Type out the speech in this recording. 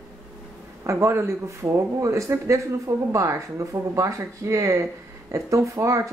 Agora eu ligo o fogo, eu sempre deixo no fogo baixo. Meu fogo baixo aqui é tão forte.